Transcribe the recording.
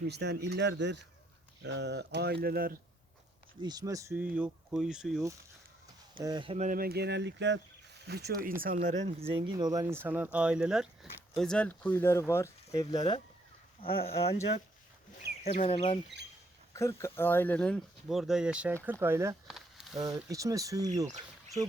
Geçmişten illerdir aileler içme suyu yok, kuyusu yok. Hemen hemen genellikle birçok insanların, zengin olan insanlar, aileler özel kuyuları var evlere. Ancak hemen hemen 40 ailenin, burada yaşayan 40 aile içme suyu yok. Çok.